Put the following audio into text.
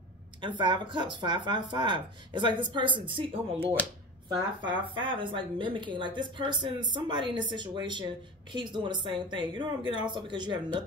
And Five of Cups, 555. It's like this person, see, oh my Lord, 555 is like mimicking, like this person, somebody in this situation keeps doing the same thing. You know what I'm getting also? Because you have nothing.